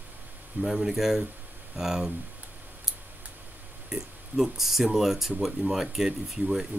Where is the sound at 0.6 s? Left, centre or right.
Centre.